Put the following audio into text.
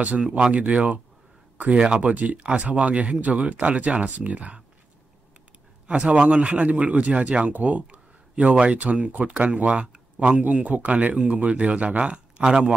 왕이 되어 그의 아버지 아사왕의 행적을 따르지 않았습니다. 아사왕은 하나님을 의지하지 않고 여호와의 전 곳간과 왕궁 곳간의 은금을 내어다가 아람